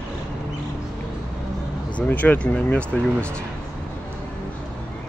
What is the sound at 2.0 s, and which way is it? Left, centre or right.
Speech, left.